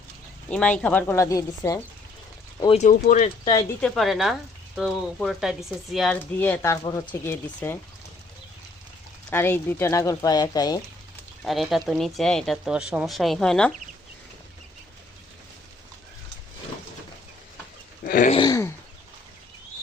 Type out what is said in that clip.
ইমাই খাবারগুলো দিয়ে দিছে। ওই যে উপরেরটাই দিতে পারে না, তো উপরেরটাই দিছে চেয়ার দিয়ে, তারপর হচ্ছে গিয়ে দিছে। আর এই দুইটা নাগল পায় একাই, আর এটা তো নিচে, এটা তো আর সমস্যাই হয় না।